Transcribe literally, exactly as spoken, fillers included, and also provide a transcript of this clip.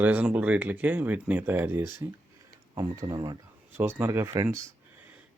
Reasonable రేట్లకే వీటిని తయారు చేసి అమ్ముతున్నారు అనమాట. చూస్తున్నారు కదా ఫ్రెండ్స్.